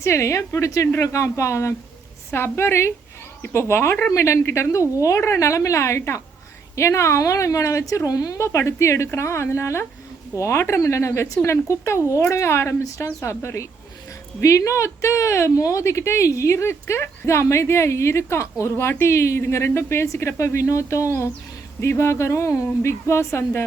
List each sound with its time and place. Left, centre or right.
0.0 s a woman's voice: left
8.4 s a woman's voice: left